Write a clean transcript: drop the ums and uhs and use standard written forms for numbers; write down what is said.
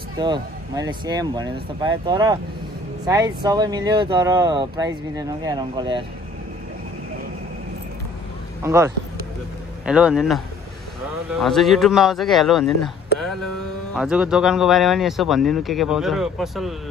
यस्तो मैले सेम भने जस्तो पाएँ, तर साइज सबै मिल्यो तर प्राइस मिलेन क्या अङ्कल यार। अङ्कल हेलो भनिदिनु न। हजुर युट्युबमा आउँछ क्या, हेलो भनिदिनु न। हेलो। हजुरको दोकानको बारेमा नि यसो भनिदिनु, के के पाउँछ? मेरो पसल।